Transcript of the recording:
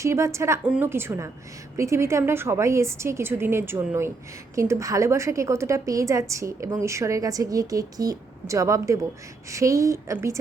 আশীর্বাদ ছাড়া অন্য কিছু না। পৃথিবীতে আমরা সবাই এসেছি কিছুদিনের জন্যই, কিন্তু ভালোবাসা কে কতটা পেয়ে যাচ্ছি এবং ঈশ্বরের কাছে গিয়ে কে কী জবাব দেবো সেই বিচার।